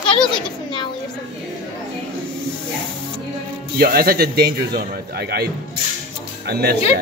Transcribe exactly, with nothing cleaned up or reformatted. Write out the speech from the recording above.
I thought it was like the finale or something. Yo, that's like the danger zone right there. Like I, I messed You're that.